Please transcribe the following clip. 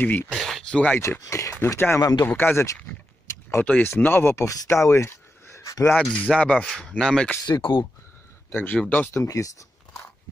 TV. Słuchajcie, no chciałem wam to pokazać. Oto jest nowo powstały plac zabaw na Meksyku. Także dostęp jest.